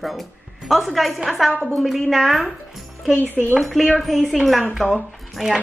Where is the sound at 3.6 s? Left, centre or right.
Centre.